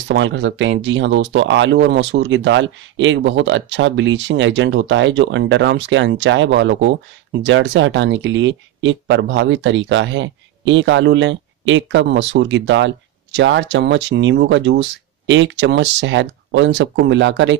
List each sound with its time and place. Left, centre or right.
0.1 s speech: right